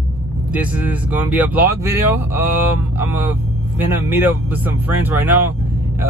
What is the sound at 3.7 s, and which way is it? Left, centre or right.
Speech, centre.